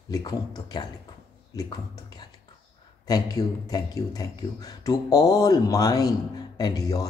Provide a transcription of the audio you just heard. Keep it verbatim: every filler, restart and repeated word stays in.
लिखूं तो क्या लिखूं, लिखूं तो क्या लिखूं। Thank you, thank you, thank you to all mine and your.